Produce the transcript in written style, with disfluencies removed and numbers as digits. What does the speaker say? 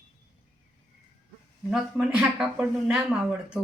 નત મને આ કાપડનું નામ આવડતું.